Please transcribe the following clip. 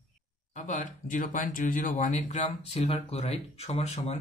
আবার 0.0018 গ্রাম silver chloride সমান সমান